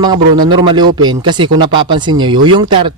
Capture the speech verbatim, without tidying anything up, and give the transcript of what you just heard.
Mga bro na normally open kasi kung napapansin nyo yung tire.